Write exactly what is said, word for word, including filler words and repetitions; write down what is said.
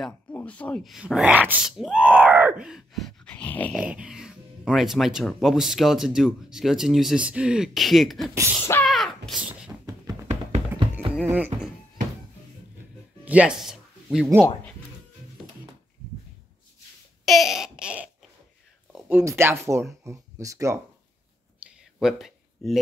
Oh, sorry. Rats! War! Alright, it's my turn. What will Skeleton do? Skeleton uses kick. Yes, we won. What was that for? Let's go. Whip.